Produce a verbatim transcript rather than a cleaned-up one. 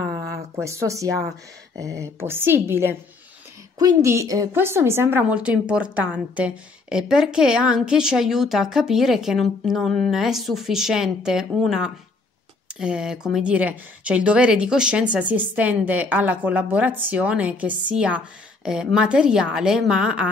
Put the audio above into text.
questo sia eh, possibile. Quindi eh, questo mi sembra molto importante, eh, perché anche ci aiuta a capire che non, non è sufficiente una, eh, come dire, cioè il dovere di coscienza si estende alla collaborazione che sia eh, materiale, ma